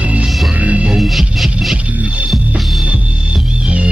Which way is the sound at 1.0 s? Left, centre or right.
Centre.